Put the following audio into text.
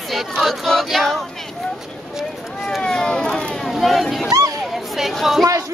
C'est trop trop bien. C'est trop. Moi, je